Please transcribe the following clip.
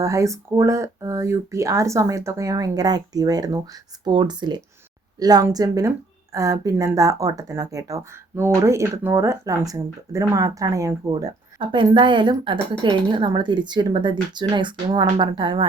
High school, UP ആ ഒരു സമയത്തൊക്കെ ഞാൻ ഭയങ്കര ആക്റ്റീവായിരുന്നു സ്പോർട്സിൽ. ലോങ് ജമ്പിനും പിന്നെന്താ ഓട്ടത്തിനൊക്കെ കേട്ടോ. 100, 200 ലോങ് ജമ്പ് ഇതിന് മാത്രമാണ് ഞാൻ കൂടുക. അപ്പോൾ എന്തായാലും അതൊക്കെ കഴിഞ്ഞ് നമ്മൾ തിരിച്ചു വരുമ്പോൾ ദിച്ചുവിന് ഐസ്ക്രീം വേണം പറഞ്ഞിട്ട് അവൻ.